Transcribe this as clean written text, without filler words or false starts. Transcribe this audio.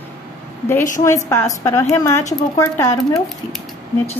Deixo um espaço para o arremate e vou cortar o meu fio. Minha